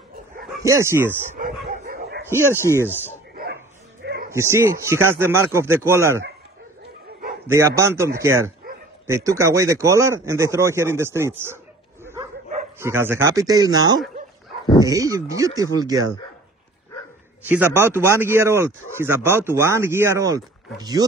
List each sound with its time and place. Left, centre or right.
0.6 s speech: centre
1.7 s dog: right
2.5 s speech: centre
4.0 s a sound: right
4.3 s speech: centre
7.4 s speech: centre
17.5 s speech: centre